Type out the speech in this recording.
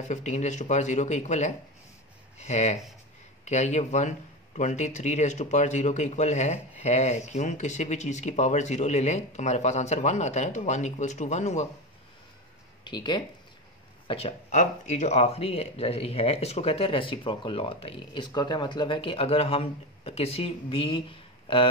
15 raise to power 0 के equal है? है। क्या ये 123 raise to power 0 के इक्वल है? है। क्यों? किसी भी चीज़ की पावर 0 ले लें तो हमारे पास आंसर 1 आता है, तो 1 इक्वल्स टू 1 हुआ, ठीक है। अच्छा, अब ये जो आखिरी है इसको कहते हैं रेसिप्रोकल लॉ आता है। इसका क्या मतलब है कि अगर हम किसी भी